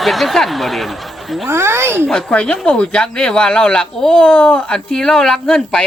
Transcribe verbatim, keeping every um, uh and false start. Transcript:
เป็นจังซั่นบ่เด่น ว้าย ข่อยข่อยยังบ่ฮู้จักเด้ว่าเราลักโอ้ อันที่เราลักเงินไป